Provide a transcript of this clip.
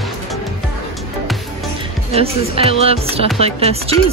I love stuff like this. Jeez.